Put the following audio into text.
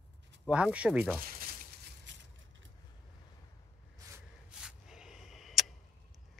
Wo hängst du schon wieder?